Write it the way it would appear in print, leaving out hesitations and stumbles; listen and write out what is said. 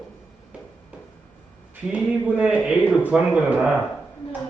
B분의 A를 구하는 거잖아. 네.